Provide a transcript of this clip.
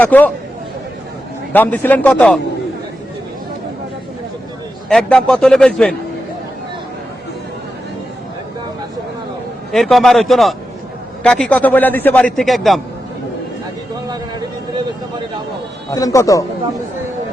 কাকু, দাম দিছিলেন কত? একদম কত হলে বেচবেন? এরকম আর হইতো না। কাকি কত বলে দিছে বাড়ির থেকে একদম? দিছিলেন কত?